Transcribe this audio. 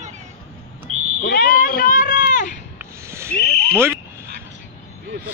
¡Bien, corre! Muy.